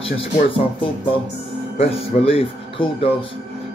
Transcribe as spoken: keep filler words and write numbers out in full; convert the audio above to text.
Watching sports on football. Best believe, kudos.